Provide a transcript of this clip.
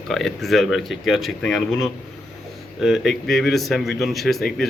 Gayet güzel bir erkek gerçekten. Yani bunu ekleyebilirsem videonun içerisine ekleyeceğim.